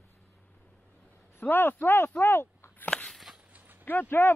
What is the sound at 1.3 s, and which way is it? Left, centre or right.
Speech, left.